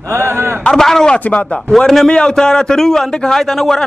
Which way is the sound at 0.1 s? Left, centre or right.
Right.